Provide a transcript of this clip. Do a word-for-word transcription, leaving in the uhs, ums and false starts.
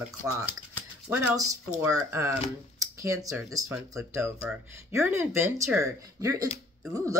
The clock. What else for um, Cancer? This one flipped over. You're an inventor. You're, ooh, look.